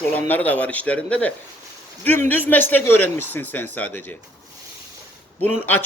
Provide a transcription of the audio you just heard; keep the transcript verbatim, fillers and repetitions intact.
Olanları da var işlerinde de. Dümdüz meslek öğrenmişsin sen sadece. Bunun aç.